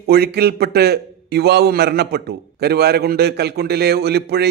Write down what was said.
ഒഴുക്കിൽപ്പെട്ട് യുവാവ് മരണപ്പെട്ടു. കരുവാരകുണ്ട് കൽക്കുണ്ടിലെ ഒലിപ്പുഴ.